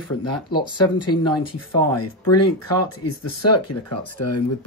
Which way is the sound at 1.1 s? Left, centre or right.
Left.